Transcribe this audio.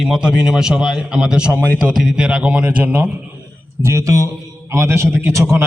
মতবিনিময় সভায় আমাদের সম্মানিত অতিথিদের আগমনের জন্য, যেহেতু আমাদের সাথে কিছুক্ষণ।